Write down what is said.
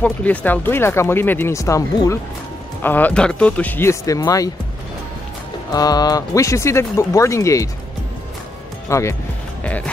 Aeroportul este al doilea ca mărime din Istanbul, dar totuși este mai. We should see the boarding gate. Ok.